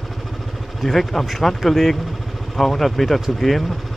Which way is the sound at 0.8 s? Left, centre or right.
Centre.